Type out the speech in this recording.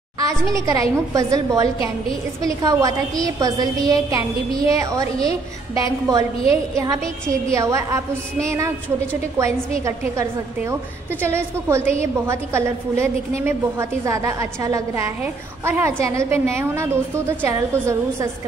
आज मैं लेकर आई हूँ puzzle ball candy. इस पे लिखा हुआ था कि ये पजल भी है, कैंडी भी है और ये बैंक बॉल भी है। यहाँ पे एक छेद दिया हुआ है, आप उसमें ना छोटे छोटे कॉइन्स भी इकट्ठे कर सकते हो। तो चलो इसको खोलते हैं। ये बहुत ही कलरफुल है, दिखने में बहुत ही ज़्यादा अच्छा लग रहा है। और हाँ, चैनल पे नए हो ना दोस्तों तो चैनल को ज़रूर सब्सक्राइब।